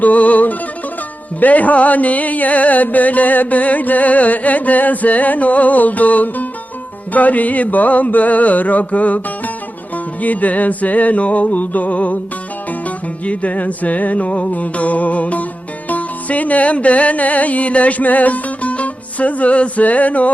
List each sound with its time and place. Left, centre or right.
0.0 s music: left
13.2 s music: left